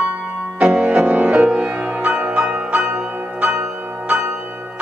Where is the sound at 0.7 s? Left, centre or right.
Right.